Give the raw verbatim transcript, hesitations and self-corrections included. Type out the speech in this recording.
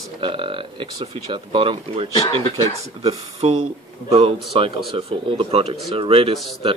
Uh, extra feature at the bottom which indicates the full build cycle, so for all the projects. So red is that.